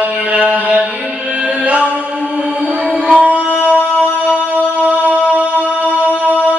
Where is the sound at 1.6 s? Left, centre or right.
Right.